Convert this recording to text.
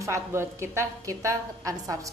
Buat kita, kita unsubscribe.